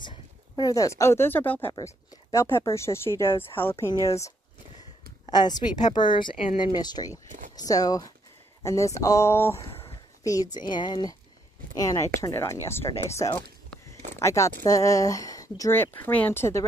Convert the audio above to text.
What are those? Oh, those are bell peppers. Bell peppers, shishitos, jalapenos, sweet peppers, and then mystery. So, and this all feeds in, and I turned it on yesterday. So I got the drip ran to the